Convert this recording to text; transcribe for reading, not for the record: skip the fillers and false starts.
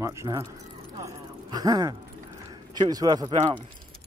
Much now. It's worth about.